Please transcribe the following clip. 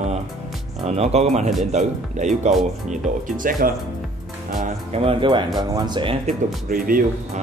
Nó có cái màn hình điện tử để yêu cầu nhiệt độ chính xác hơn. Cảm ơn các bạn và Ngọc Anh sẽ tiếp tục review.